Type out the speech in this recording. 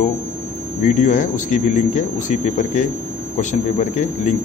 Video है उसकी भी लिंक है उसी पेपर के क्वेश्चन पेपर के लिंक।